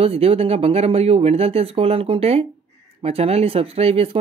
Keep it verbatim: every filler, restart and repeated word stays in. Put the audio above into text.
ఇదే విధంగా బంగారం మరియు వెండి ధరలు తెలుసుకోవాలనుకుంటే మా ఛానల్ని సబ్స్క్రైబ్ చేసుకోండి.